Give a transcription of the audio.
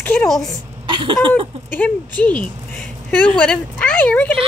Skittles. OMG. Who would have... Ah, you're making a